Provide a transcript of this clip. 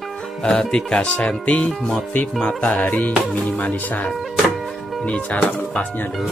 3 cm motif matahari minimalisan. Ini cara melepasnya lur.